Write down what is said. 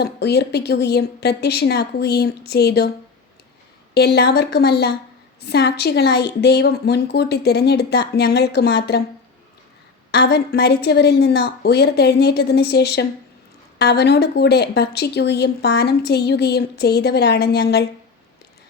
ഉയിർപ്പിക്കുകയും പ്രത്യക്ഷനാക്കുകയും ചെയ്തു. എല്ലാവർക്കുമല്ല, സാക്ഷികളായി ദൈവം മുൻകൂട്ടി തിരഞ്ഞെടുത്ത ഞങ്ങൾക്ക് മാത്രം. അവൻ മരിച്ചവരിൽ നിന്ന് ഉയിർത്തെഴുന്നേറ്റതിനു ശേഷം അവനോട് കൂടെ ഭക്ഷിക്കുകയും പാനം ചെയ്യുകയും ചെയ്തവരാണ് ഞങ്ങൾ.